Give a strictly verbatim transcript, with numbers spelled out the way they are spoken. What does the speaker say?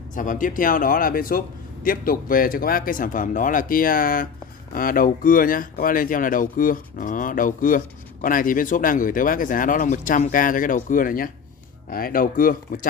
Sản phẩm tiếp theo đó là bên shop tiếp tục về cho các bác cái sản phẩm đó là cái à, đầu cưa nhá. Các bác lên cho em là đầu cưa, đó, đầu cưa. Con này thì bên shop đang gửi tới bác cái giá đó là một trăm k cho cái đầu cưa này nhá. Đấy, đầu cưa một trăm.